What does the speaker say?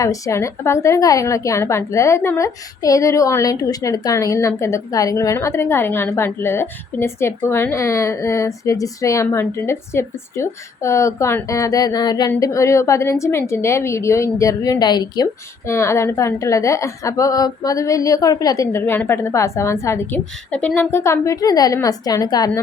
ആവശ്യമാണ്. അപ്പോൾ അത്തരം കാര്യങ്ങളൊക്കെയാണ് പറഞ്ഞിട്ടുള്ളത്. അതായത് നമ്മൾ ഏതൊരു ഓൺലൈൻ ട്യൂഷൻ എടുക്കുകയാണെങ്കിലും നമുക്ക് എന്തൊക്കെ കാര്യങ്ങൾ വേണം, അത്തരം കാര്യങ്ങളാണ് പറഞ്ഞിട്ടുള്ളത്. പിന്നെ സ്റ്റെപ്പ് 1 രജിസ്റ്റർ ചെയ്യാൻ പറഞ്ഞിട്ടുണ്ട്. സ്റ്റെപ്പ് 2 അത് ഒരു 15 മിനിറ്റിന്റെ വീഡിയോ ഇന്റർവ്യൂ ഉണ്ടായിരിക്കും. അതാണ് പറഞ്ഞിട്ടുള്ളത്. അപ്പോൾ അത് വലിയ കുഴപ്പമില്ലാത്ത ഇന്റർവ്യൂ ആണ്, പെട്ടെന്ന് പാസ്സാവാൻ സാധിക്കും. പിന്നെ നമുക്ക് കമ്പ്യൂട്ടർ എന്തായാലും മസ്റ്റാണ്. കാരണം.